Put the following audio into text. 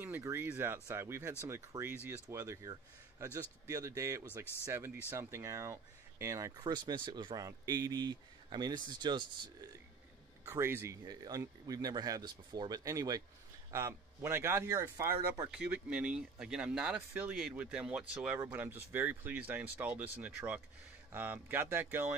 Degrees outside. We've had some of the craziest weather here. Just the other day it was like 70 something out, and on Christmas it was around 80. I mean, this is just crazy. We've never had this before. But anyway, when I got here, I fired up our Qubik Mini. Again, I'm not affiliated with them whatsoever, but I'm just very pleased I installed this in the truck. Got that going.